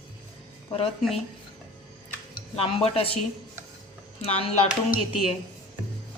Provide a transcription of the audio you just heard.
परत मी लांबट अशी नान लाटून घेते आहे.